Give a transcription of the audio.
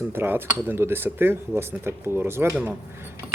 Концентрат 1 до 10, власне, так було розведено.